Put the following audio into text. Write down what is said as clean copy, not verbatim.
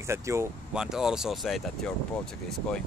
That you want to also say that your project is going.